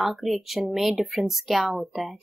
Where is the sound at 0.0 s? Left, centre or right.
Centre.